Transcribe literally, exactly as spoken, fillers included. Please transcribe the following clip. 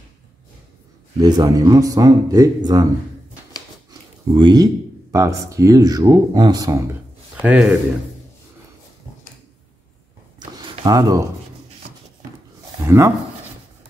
Les animaux sont des amis. Oui, parce qu'ils jouent ensemble. Très bien. Alors, هنا.